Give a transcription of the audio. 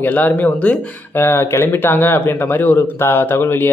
எல்லாருமே வந்து கிளம்பிட்டாங்க அப்படின்ற மாதிரி ஒரு தகவல் வெளியே.